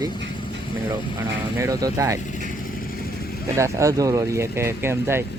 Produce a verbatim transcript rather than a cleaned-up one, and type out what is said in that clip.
મેળો, પણ મેળો તો થાય, કદાચ અધૂરો રહીએ કે કેમ થાય.